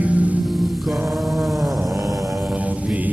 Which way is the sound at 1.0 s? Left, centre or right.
Centre.